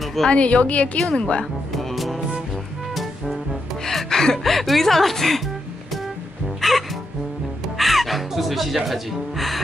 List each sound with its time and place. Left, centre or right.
0.0 s a sound: centre
0.3 s speech: left
0.9 s a woman's voice: centre
1.8 s music: centre
3.8 s speech: centre
6.6 s music: centre
7.7 s speech: centre